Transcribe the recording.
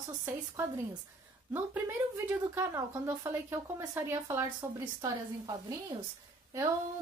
Seis quadrinhos. No primeiro vídeo do canal, quando eu falei que eu começaria a falar sobre histórias em quadrinhos, eu